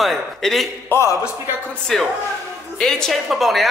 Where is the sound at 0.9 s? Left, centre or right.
Left.